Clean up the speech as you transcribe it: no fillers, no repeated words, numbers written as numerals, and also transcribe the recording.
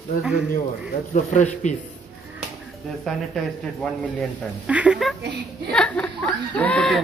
That's the new one. That's the fresh piece. They sanitized it 1 million times. Don't put your